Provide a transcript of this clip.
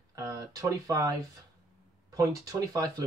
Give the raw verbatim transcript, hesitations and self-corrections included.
Uh, twenty-five point two five.